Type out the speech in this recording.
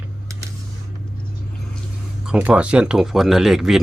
ของพ่อเซียนทุ่งฝนนะเลขวิ่ง